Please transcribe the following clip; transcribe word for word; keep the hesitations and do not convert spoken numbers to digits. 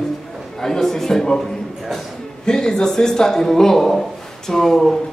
Are you a sister-in-law to him? Yes. He is a sister-in-law to.